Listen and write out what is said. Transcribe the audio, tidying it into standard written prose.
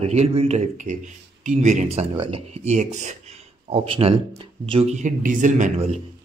Rear wheel drive के तीन variants आने वाले हैं। AX optional जो कि है डीजल मैनुअल।